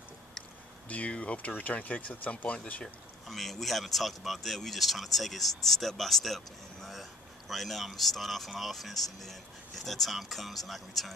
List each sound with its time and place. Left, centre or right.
0.8 s speech: left
3.3 s speech: centre